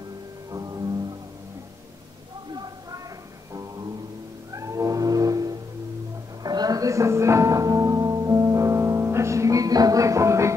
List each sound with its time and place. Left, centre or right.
0.5 s music: right
2.5 s a sound: right
3.5 s music: right
4.5 s cat: right
6.4 s music: right